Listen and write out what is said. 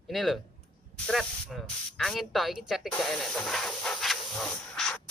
Ini loh. Sret. Angin tok iki cat gak enak, teman. Oh.